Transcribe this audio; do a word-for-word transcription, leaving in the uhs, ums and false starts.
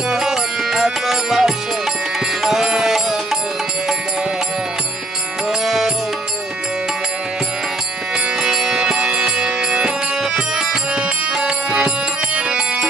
এত বাসনা।